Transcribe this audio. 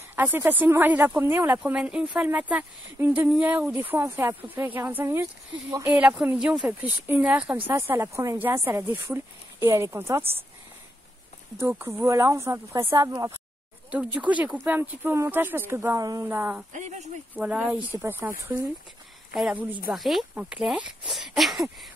Assez facilement aller la promener. On la promène une fois le matin, une demi-heure, ou des fois on fait à peu près 45 minutes. Et l'après-midi on fait plus une heure comme ça, ça la promène bien, ça la défoule et elle est contente. Donc voilà, on fait à peu près ça. Bon après. Donc du coup j'ai coupé un petit peu au montage parce que bah on a... Allez, va jouer. Voilà, il s'est passé un truc. Elle a voulu se barrer, en clair.